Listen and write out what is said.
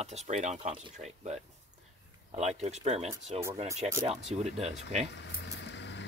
To spray it on concentrate, but I like to experiment, so we're going to check it out and see what it does, okay?